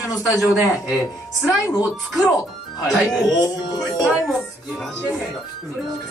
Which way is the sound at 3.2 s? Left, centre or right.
Left.